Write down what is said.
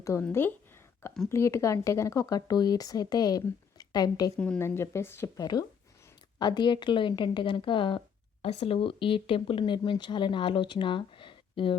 ఉంది. కంప్లీట్గా అంటే కనుక ఒక 2 ఇయర్స్ అయితే టైం టేకింగ్ ఉందని చెప్పేసి చెప్పారు. ఆ థియేటర్లో ఏంటంటే కనుక అసలు ఈ టెంపుల్ నిర్మించాలనే ఆలోచన.